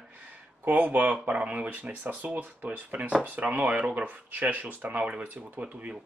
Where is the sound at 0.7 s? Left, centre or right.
Right.